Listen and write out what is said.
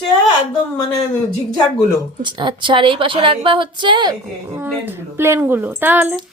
একদম মানে ঝিকঝাক গুলো। আচ্ছা, আর এই পাশে রাখবা হচ্ছে প্লেন গুলো। তাহলে।